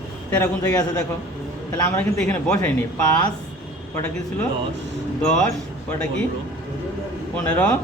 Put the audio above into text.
13 কোন জায়গায় আছে দেখো। তাহলে আমরা কিন্তু এখানে বসাইনি। 5 কটা কি ছিল? 10। 10 কটা কি? 15।